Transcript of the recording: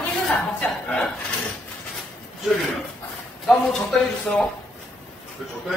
있어서 안 먹지 않을까요? 네. 저기는 나 뭐 적당히 줬어요. 그 적당히.